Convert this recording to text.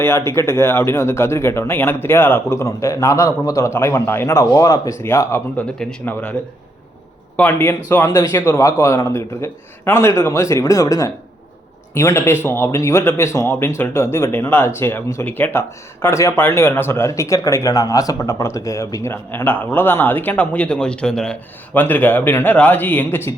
டிக்கெட்டுக்கு அப்படின்னு வந்து கதிர் கேட்டோன்னே, எனக்கு தெரியாதடா கொடுக்கணுன்ட்டு, நான் தான் அந்த குடும்பத்தோட தலைவன்டா, என்னடா ஓவராக பேசுறியா அப்படின்ட்டு வந்து டென்ஷன் ஆகுறாரு பாண்டியன். ஸோ அந்த விஷயத்தை ஒரு வாக்குவாதம் நடந்துகிட்டு இருக்கு. நடந்துகிட்டு இருக்கும்போது சரி விடுங்க விடுங்க, இவன்கிட்ட பேசுவோம் அப்படின்னு இவர்கிட்ட பேசுவோம் அப்படின்னு சொல்லிட்டு வந்து இவர்கிட்ட என்னடா ஆச்சு அப்படின்னு சொல்லி கேட்டா, கடைசியாக பழனிவேல் என்ன சொல்கிறாரு, டிக்கெட் கிடைக்கல நாங்கள் ஆசைப்பட்ட படத்துக்கு அப்படிங்கிறாங்க. ஏன்டா அவ்வளோதானா, அதுக்கேண்டா மூஞ்சி தொங்க வச்சுட்டு வந்திருக்க அப்படின்னு. ராஜி எங்கே.